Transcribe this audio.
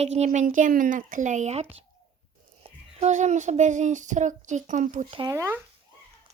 Nie będziemy naklejać. Złożymy sobie z instrukcji komputera.